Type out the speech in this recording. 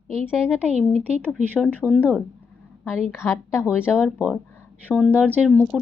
এই জায়গাটা এমনিতেই তো ভীষণ সুন্দর, আর এই ঘাটটা হয়ে যাওয়ার পর সৌন্দর্যের মুকুট।